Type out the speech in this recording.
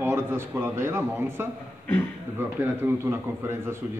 Orza Scuola Vela, Monza, dove ho appena tenuto una conferenza sugli